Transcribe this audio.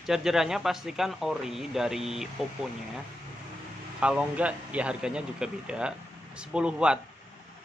Chargerannya pastikan ori dari Oppo-nya. Kalau enggak ya harganya juga beda. 10 watt.